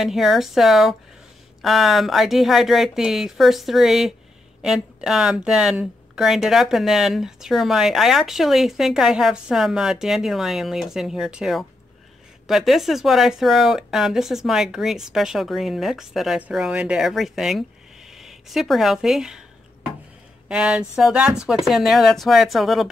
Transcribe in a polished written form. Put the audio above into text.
In here, so I dehydrate the first three and then grind it up, and then through my, I actually think I have some dandelion leaves in here too. But this is what I throw, this is my green special green mix that I throw into everything. Super healthy. And so that's what's in there. That's why it's a little